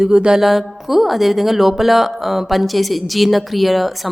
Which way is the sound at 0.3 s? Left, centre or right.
Centre.